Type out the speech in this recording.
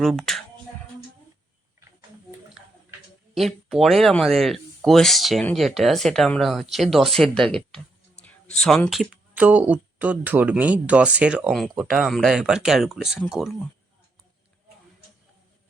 Proved. এর পরের আমাদের কোয়েশ্চেন যেটা, সেটা আমরা হচ্ছে 10-এর দাগেরটা, সংক্ষিপ্ত উত্তরধর্মী 10-এর অঙ্কটা আমরা এবার ক্যালকুলেশন করব।